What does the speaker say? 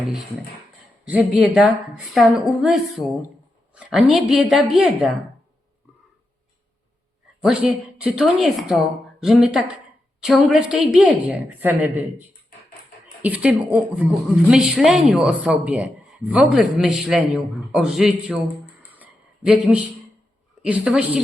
Że bieda stan umysłu, a nie bieda bieda. Właśnie, czy to nie jest to, że my tak ciągle w tej biedzie chcemy być? I w tym, w myśleniu o sobie, w ogóle w myśleniu o życiu, w jakimś, i że to właściwie